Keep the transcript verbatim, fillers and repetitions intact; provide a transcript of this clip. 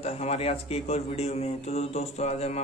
हमारे आज की एक और वीडियो में। तो दोस्तों आज हम।